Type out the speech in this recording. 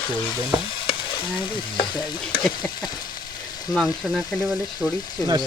চলবে না। মাংস না খেলে বলে শরীর চলবে।